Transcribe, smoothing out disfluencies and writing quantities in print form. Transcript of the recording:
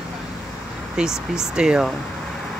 Peace be still.